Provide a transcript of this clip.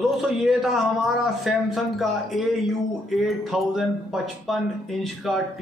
दोस्तों ये था हमारा सैमसंग का AU8000 55 inch का।